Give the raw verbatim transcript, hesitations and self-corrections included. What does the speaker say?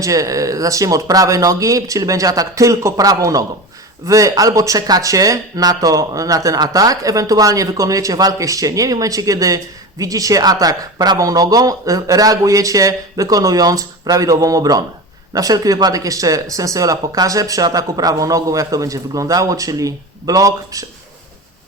E, Zaczniemy od prawej nogi, czyli będzie atak tylko prawą nogą. Wy albo czekacie na, to, na ten atak, ewentualnie wykonujecie walkę z cieniem i w momencie, kiedy widzicie atak prawą nogą, e, reagujecie, wykonując prawidłową obronę. Na wszelki wypadek jeszcze Sensei Ola pokażę przy ataku prawą nogą, jak to będzie wyglądało, czyli blok,